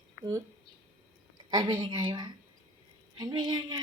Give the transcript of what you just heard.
มันเป็นยังไงวะ มันเป็นยังไง